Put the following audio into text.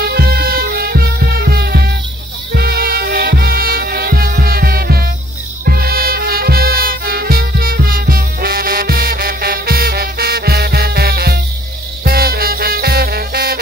(no speech)